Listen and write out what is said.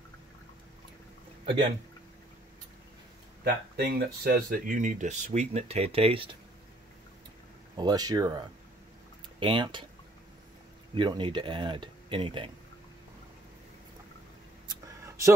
Again, that thing that says that you need to sweeten it to taste, unless you're a ant, you don't need to add anything.